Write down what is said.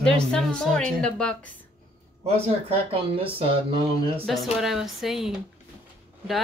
There's some more in the box. Why is there a crack on this side, not on this side? That's what I was saying. The